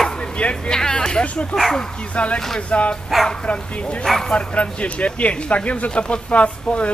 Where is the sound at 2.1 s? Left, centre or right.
Left.